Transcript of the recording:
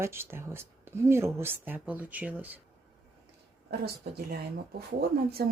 Бачите, в міру густе вийшло. Розподіляємо по формам. Це.